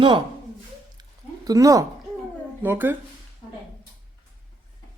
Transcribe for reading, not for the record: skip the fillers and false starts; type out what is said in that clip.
തിന്നോ തിന്നോ നോക്ക്.